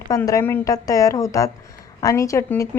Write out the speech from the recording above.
15 मिनिटात तयार होतात आणि चटणीत.